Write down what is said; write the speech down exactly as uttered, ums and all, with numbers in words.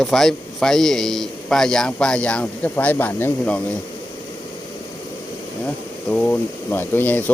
ไฟไฟไอ้ป้ายางป้ายางจะไฟบ้านยังพี่น้องเลย นะตัวหน่อยตัวใหญ่ส